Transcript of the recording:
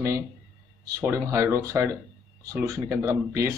में sodium hydroxide solution के अंदर हम बेस।